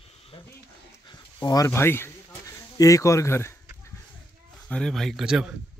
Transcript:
और भाई एक और घर, अरे भाई गजब।